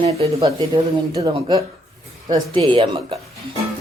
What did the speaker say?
ഒരു 10-20 മിനിറ്റ് നമുക്ക് റെസ്റ്റ് ചെയ്യാൻ വെക്കാം.